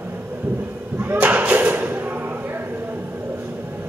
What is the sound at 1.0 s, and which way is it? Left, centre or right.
Slam, right.